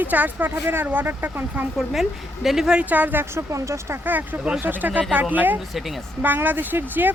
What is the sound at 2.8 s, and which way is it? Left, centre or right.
Speech, right.